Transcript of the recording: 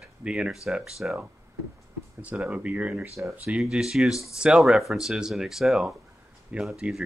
the intercept cell. And so that would be your intercept. So you just use cell references in Excel. You don't have to use your